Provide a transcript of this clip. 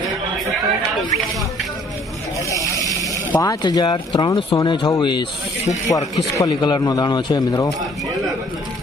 5326 super ખિસકોલી કલરનો દાણો છે મિત્રો.